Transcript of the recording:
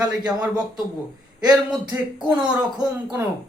লেখালেখি, আমার বক্তব্য, এর মধ্যে কোনো রকম কোনো